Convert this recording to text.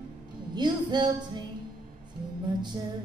You've helped me through much of.